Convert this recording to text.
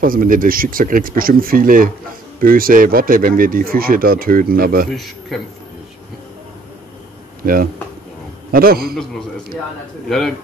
Wenn du das schickst, da kriegst du bestimmt viele böse Worte, wenn wir die Fische da töten. Aber Fisch kämpft nicht. Ja. Na doch. Wir müssen was essen. Ja, natürlich. Ja, dann.